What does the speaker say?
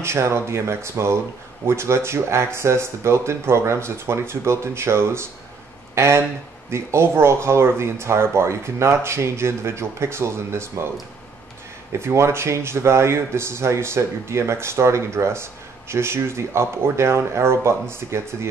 Channel DMX mode, which lets you access the built-in programs, the 22 built-in shows, and the overall color of the entire bar. You cannot change individual pixels in this mode. If you want to change the value, this is how you set your DMX starting address. Just use the up or down arrow buttons to get to the